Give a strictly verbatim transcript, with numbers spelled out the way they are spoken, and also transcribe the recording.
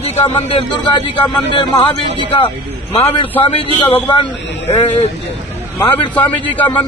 जी का मंदिर, दुर्गा जी का मंदिर, महावीर जी का, महावीर स्वामी जी का भगवान महावीर स्वामी जी का मंदिर।